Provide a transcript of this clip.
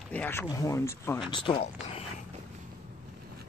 The actual horns are installed.